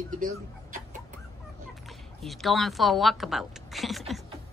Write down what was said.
The building. He's going for a walkabout.